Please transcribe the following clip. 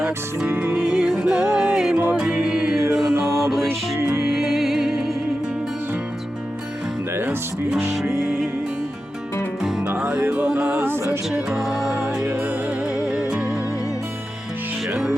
Як сніг неймовірно блищить, не спіши, най вона зачекає. Ще не.